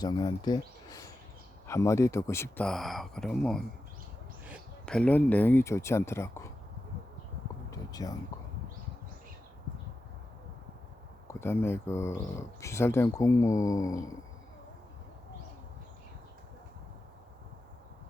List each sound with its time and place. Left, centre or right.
0.0 s speech: centre
7.7 s a sound: centre
11.3 s speech: centre